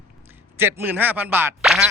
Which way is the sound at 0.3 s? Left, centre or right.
Centre.